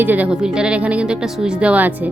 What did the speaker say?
এই যে দেখো ফিল্টারের এখানে কিন্তু একটা সুইচ দেওয়া আছে।